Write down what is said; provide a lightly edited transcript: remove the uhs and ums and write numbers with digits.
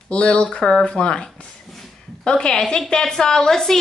little curved lines. Okay, I think that's all. Let's see